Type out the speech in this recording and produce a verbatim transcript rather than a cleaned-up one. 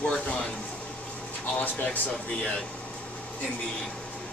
Work on all aspects of the uh, in the.